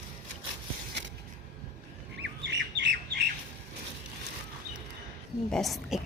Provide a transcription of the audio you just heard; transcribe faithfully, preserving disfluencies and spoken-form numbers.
ব্যাস।